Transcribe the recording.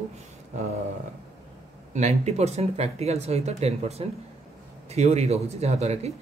90% practical ସହିତ 10% theory ରହୁଛି, ଯାହାଦ୍ୱାରା କି।